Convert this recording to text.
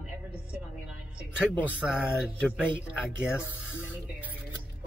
Tableside debate, I guess.